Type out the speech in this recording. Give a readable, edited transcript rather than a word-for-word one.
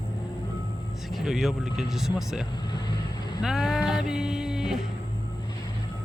새끼가 위협을 느끼는지 숨었어요. 나비.